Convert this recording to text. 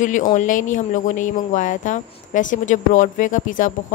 Online ही हम लोगों ने ये मंगवाया था। वैसे मुझे ब्रॉडवे का पिज़्ज़ा बहुत।